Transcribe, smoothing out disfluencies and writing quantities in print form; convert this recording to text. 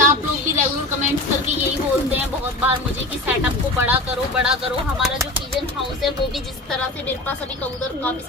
आप लोग भी रेगुलर कमेंट्स करके यही बोलते हैं बहुत बार मुझे कि सेटअप को बड़ा करो बड़ा करो। हमारा जो पिजन हाउस है वो भी जिस तरह से मेरे पास अभी कबूतर काफ़ी।